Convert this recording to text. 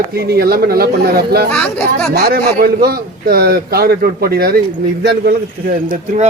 Cleaning எல்லாமே நல்லா பண்ணாராப்ல. மாரியம்மா கோயிலுக்கும் காங்கிரீட் ரோடு போட்டுக்கிறாரு. இந்த இதுதான் கோயிலுக்கு இந்த திருவிழா.